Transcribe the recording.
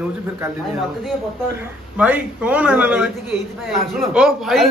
ହଉଛି ଫେର କାଲି। ଭାଇ, କଣ ହେଲା ଭାଇ? ଓ ଭାଇ।